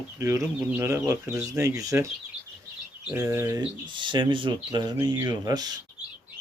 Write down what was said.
Topluyorum bunlara, bakınız ne güzel semizotlarını yiyorlar.